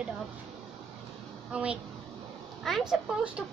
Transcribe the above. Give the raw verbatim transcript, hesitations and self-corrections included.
Up. Oh wait. I'm supposed to.